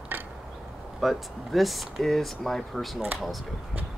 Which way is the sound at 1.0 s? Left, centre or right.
Centre.